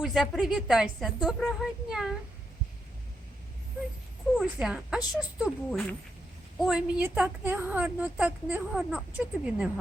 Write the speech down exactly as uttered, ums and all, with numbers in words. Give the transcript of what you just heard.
Кузя, привітайся. Доброго дня. Ой, Кузя, а що з тобою? Ой, мені так негарно, так негарно. Чого тобі не гарно?